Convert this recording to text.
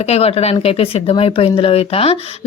కొట్టడానికి అయితే సిద్ధమైపోయింది లోహిత.